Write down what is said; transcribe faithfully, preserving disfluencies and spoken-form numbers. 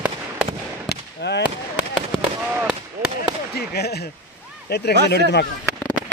ठीक है, इतने लोड़ी दिमाग।